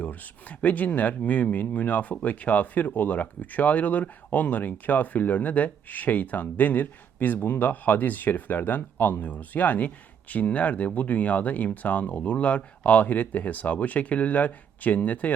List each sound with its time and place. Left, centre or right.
0.0 s speech: left